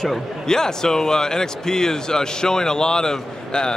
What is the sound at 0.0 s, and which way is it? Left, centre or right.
A man's voice, centre.